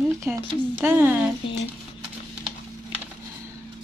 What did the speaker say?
Look at that.